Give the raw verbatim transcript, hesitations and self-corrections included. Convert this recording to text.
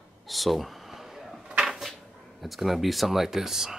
So it's gonna be something like this.